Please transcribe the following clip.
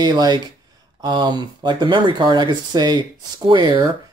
Like the memory card, I could say square.